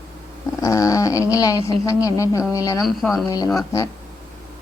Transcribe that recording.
എനിക്ക് ലൈസൻസൊക്കെ ഉണ്ട്, two വീലറും four വീലറും ഒക്കെ.